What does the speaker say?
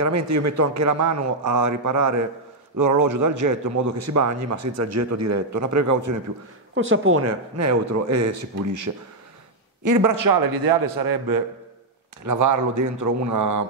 Chiaramente io metto anche la mano a riparare l'orologio dal getto in modo che si bagni, ma senza il getto diretto, una precauzione in più. Col sapone neutro e si pulisce. Il bracciale, l'ideale sarebbe lavarlo dentro una